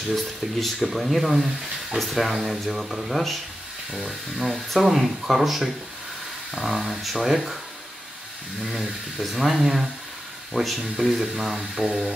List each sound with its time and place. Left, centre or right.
0.1 s speech: centre
1.3 s speech: centre
2.0 s speech: centre
4.4 s speech: centre
9.2 s speech: centre